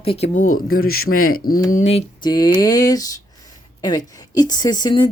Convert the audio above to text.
Peki bu görüşme nedir? Evet, iç sesini